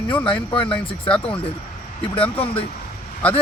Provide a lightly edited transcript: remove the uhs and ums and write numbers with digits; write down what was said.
9.96% ఉండేది. ఇప్పుడు ఎంత ఉంది? అదే.